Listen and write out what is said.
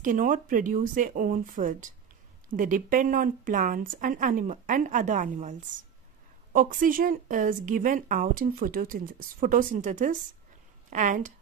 Cannot produce their own food. They depend on plants and other animals. Oxygen is given out in photosynthesis and